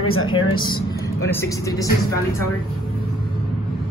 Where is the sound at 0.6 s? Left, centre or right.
Centre.